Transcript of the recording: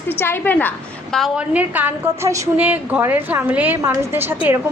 চাইবে না, বা অন্যের কান কথায় শুনে ঘরের ফ্যামিলির মানুষদের সাথে এরকম।